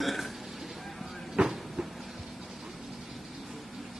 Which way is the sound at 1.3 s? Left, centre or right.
Centre.